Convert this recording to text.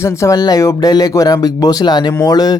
Season 7 live അപ്ഡേറ്റിലേക്ക് വരാം. Big ബോസിൽ അനുമോള്